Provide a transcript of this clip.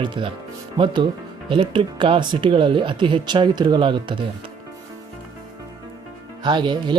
ಹೇಳ್ತಿದ್ದಾರೆ. ಮತ್ತು electric car ಸಿಟಿಗಳಲ್ಲಿ ಅತಿ ಹೆಚ್ಚಾಗಿ ತಿರುಗಲಾಗುತ್ತದೆ ಅಂತ. ಹಾಗೆ.